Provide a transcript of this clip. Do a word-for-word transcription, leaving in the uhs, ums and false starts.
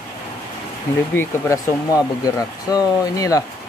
Lebih kepada semua bergerak. So inilah.